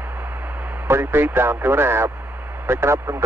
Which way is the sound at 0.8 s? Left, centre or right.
Right.